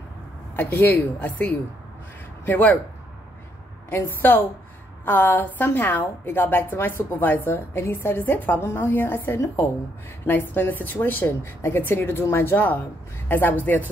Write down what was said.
I can hear you. I see you. I'm here to work. And so somehow it got back to my supervisor, and he said, is there a problem out here? I said, no. And I explained the situation. I continued to do my job as I was there to